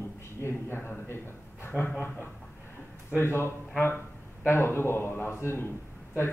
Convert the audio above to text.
体验一下它的 app。所以说，他待会如果老师你在。